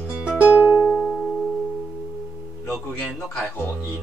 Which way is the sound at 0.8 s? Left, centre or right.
Centre.